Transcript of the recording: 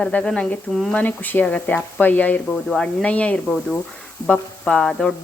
ಕರೆದಾಗ ನನಗೆ ತುಂಬಾ ಖುಷಿಯಾಗತ್ತೆ. ಅಪ್ಪಯ್ಯ ಇರ್ಬೋದು, ಅಣ್ಣಯ್ಯ ಇರ್ಬೋದು, ಬಪ್ಪ, ದೊಡ್ಡ.